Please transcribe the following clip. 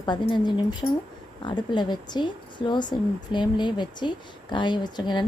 15 நிமிஷம் அடுப்பில் வச்சு ஸ்லோ சிம் ஃப்ளேம்லேயே வச்சு காய வச்சுருங்க. இல்லைன்னா.